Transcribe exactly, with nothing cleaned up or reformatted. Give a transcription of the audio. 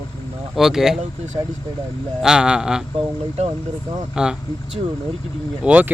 Okay. அளவுக்கு சாட்டிஸ்ஃபைடா இல்ல. ஆ ஆ ஆ இப்போ உங்கள்கிட்ட வந்திருக்கோம். ஆ. பிச்சு நொறுக்கிட்டீங்க. ஓகே.